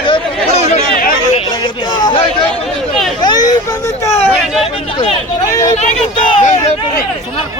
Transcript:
జై.